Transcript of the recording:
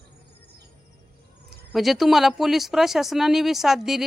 म्हणजे तुम्हाला पोलीस प्रशासनाने बी साथ दिली.